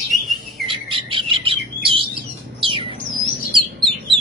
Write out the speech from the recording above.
(no speech)